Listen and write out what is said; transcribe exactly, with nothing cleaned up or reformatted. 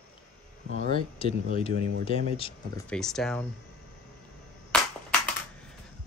Alright, didn't really do any more damage. Another face down.